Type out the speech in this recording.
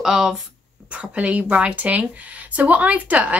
Of properly writing. So what I've done